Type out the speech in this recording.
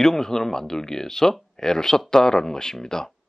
유령선을 만들기 위해서 애를 썼다라는 것입니다.